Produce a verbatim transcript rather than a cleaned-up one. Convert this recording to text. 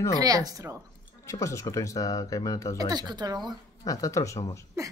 Κρέας τρώω. Και πώς τα σκοτώνεις τα καημένα τα ζωάκια; Δεν τα σκοτώνω εγώ. Α, τα τρως όμως. Ναι.